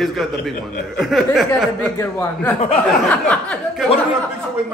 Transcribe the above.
He's got the big one there. He's got the bigger one. Can I have a picture with